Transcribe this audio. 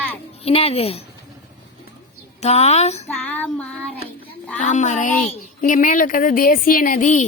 என்னது? தாமரை. தாமரை. இங்க மேல இருக்கிறது தேசிய நதி.